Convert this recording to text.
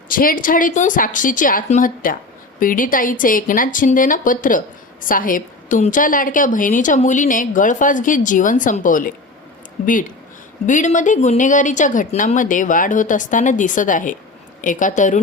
छेडछाडीतून साक्षीची आत्महत्या, पीडित आईचे एकनाथ शिंदेना पत्र. साहेब, तुमच्या लाडक्या बहिणीच्या मुलीने गळफास घेत जीवन संपवले. बीड. बीडमध्ये गुन्हेगारीच्या घटनांमध्ये वाढ होत असताना दिसत आहे. एका तरुणी.